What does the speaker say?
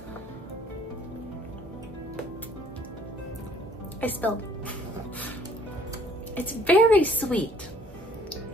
I spilled. It's very sweet.